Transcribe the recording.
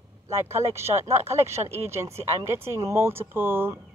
like collection, not collection agency, I'm getting multiple.